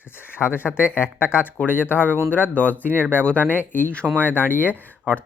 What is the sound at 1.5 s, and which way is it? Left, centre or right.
Speech, left.